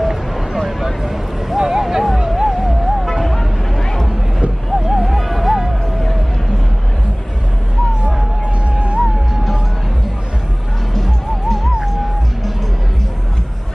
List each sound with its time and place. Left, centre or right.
0.0 s a sound: centre
2.1 s music: centre
2.4 s music: centre
8.7 s music: right
9.0 s music: centre
11.0 s music: centre